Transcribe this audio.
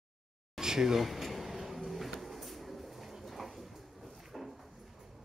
Chido.